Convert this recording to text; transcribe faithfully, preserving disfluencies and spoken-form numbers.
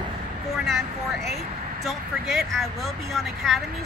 four nine four eight. Don't forget, I will be on Academy.